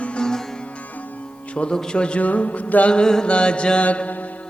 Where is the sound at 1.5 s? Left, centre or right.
Left.